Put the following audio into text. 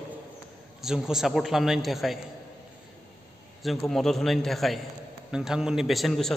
जोंखौ सापर्ट खालामनायनि थाखाय, जोंखौ मदद होनायनि थाखाय नोंथांमोननि बेसेन गोसा।